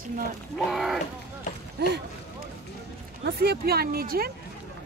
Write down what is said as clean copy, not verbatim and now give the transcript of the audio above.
Nasıl yapıyor anneciğim?